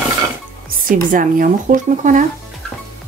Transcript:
سیب زمینیامو خورد می‌کنم.